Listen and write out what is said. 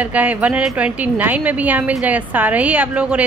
का है, 129 में भी यहाँ मिल जाएगा। सारे ही आप लोगों को।